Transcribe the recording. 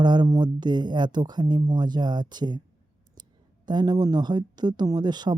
মধ্যে এতখানি মজা আছে, তাই না বন্ধু? হয়তো তোমাদের সব।